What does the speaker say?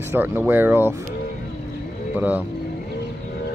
Starting to wear off. But.